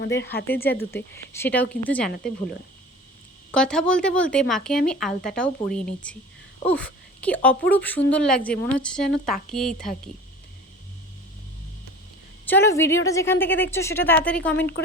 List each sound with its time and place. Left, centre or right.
0.0 s speech: left
0.9 s speech: centre
2.0 s speech: left
3.5 s speech: centre
12.5 s speech: centre